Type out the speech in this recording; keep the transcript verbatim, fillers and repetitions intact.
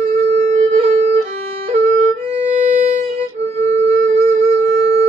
(no speech)